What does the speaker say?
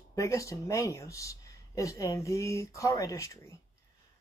Biggest and main use is in the car industry.